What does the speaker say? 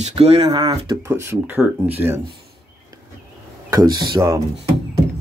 He's going to have to put some curtains in because